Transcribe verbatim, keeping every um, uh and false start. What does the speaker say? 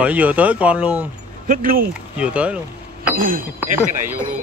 Rồi vừa tới con luôn. Hết luôn. Vừa tới luôn. Ép cái này vô luôn.